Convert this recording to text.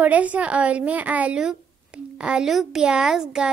थोड़े से ऑयल में आलू, प्याज,